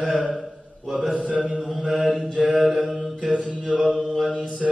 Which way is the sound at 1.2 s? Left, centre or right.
Right.